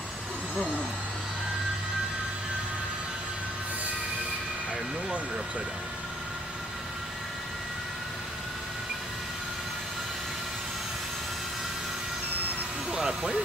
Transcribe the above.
I am no longer upside down. There's a lot of play.